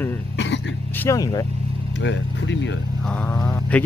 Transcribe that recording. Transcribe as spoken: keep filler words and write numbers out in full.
신형인가요? 네, 프리미어. 아, 백.